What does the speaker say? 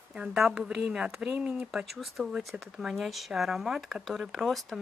дабы время от времени почувствовать этот манящий аромат, который просто